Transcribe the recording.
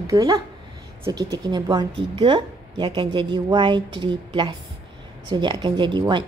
Lah. So kita kena buang 3, dia akan jadi Y3 plus. So dia akan jadi 1.